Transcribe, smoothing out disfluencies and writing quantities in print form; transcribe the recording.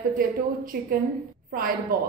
Potato chicken fried ball.